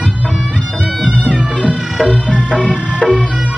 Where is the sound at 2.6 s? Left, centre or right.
Left.